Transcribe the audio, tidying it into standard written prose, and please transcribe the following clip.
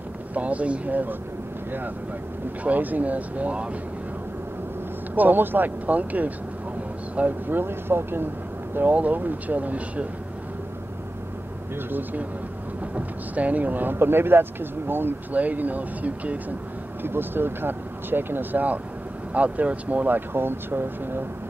Bobbing heads. Fucking, yeah, they're like and craziness, yeah. Bobbing. It's almost like punk gigs. Almost. Like really fucking, they're all over each other and shit. Here it's just kind of standing around. But maybe that's because we've only played a few gigs and people still kind of checking us out. Out there, it's more like home turf.